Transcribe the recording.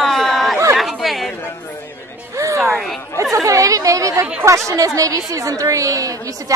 Yeah, he did. Sorry. It's okay. Maybe the question is maybe season 3 you sit down.